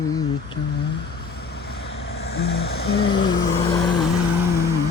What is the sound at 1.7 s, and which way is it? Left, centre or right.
Vehicle, left.